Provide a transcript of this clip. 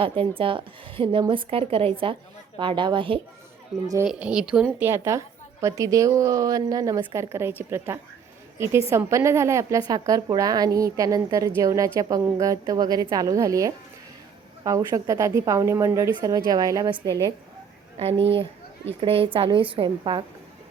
त्यांचा नमस्कार करायचा पाडाव आहे. म्हणजे इथून ते आता पतिदेवांना नमस्कार करायची प्रथा इथे संपन्न झाला आहे आपला साखरपुडा. आणि त्यानंतर जेवणाच्या पंगत वगैरे चालू झाली आहे. पाहू शकतात, आधी पाहुणे मंडळी सर्व जेवायला बसलेले आहेत आणि इकडे चालू आहे स्वयंपाक.